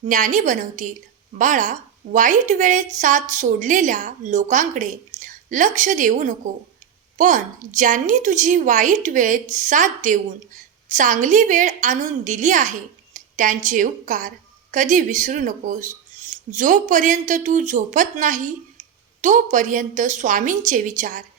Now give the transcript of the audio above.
ज्ञानी बनवतील. बाळा, वाईट वेळेत साथ सोडलेल्या लोकांकडे लक्ष देऊ नको, पण ज्यांनी तुझी वाईट वेळेत साथ देऊन चांगली वेळ आणून दिली आहे त्यांचे उपकार कधी विसरू नकोस. जोपर्यंत तू झोपत नाही तोपर्यंत स्वामींचे विचार.